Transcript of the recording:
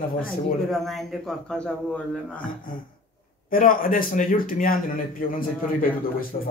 Forse vuole. Sicuramente qualcosa vuole, ma... Però adesso negli ultimi anni non si è più ripetuto questo fatto.